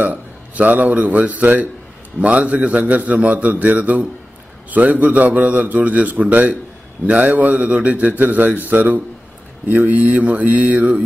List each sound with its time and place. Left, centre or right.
0.0 s a man's voice: right